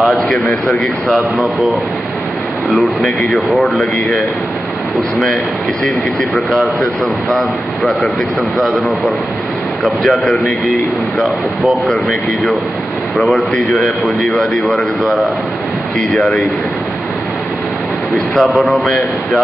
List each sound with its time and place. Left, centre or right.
0.5 s speech: left
2.7 s speech: centre
7.2 s speech: centre
13.7 s speech: centre
18.3 s speech: centre